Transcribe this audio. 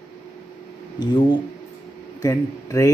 You can trade.